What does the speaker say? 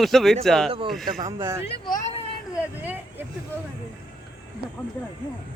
உள்ள போயிடுச்சா? உள்ள போக விட்ட பாம்பை. உள்ள போகலான்னு அது எப்படி போகாது?